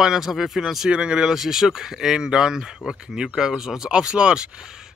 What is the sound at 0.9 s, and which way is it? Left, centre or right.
Speech, centre.